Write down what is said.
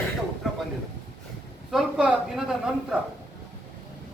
ಅಂತ ಉತ್ತರ ಬಂದಿದೆ. ಸ್ವಲ್ಪ ದಿನದ ನಂತರ.